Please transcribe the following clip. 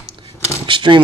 Extremely